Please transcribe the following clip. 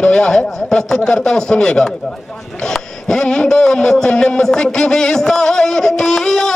है, प्रस्तुत करता हूं, सुनिएगा। हिंदू मुस्लिम सिख ईसाई की।